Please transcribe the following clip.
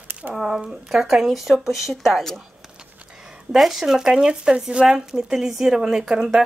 Как они все посчитали. Дальше, наконец-то, взяла металлизированные карандаши.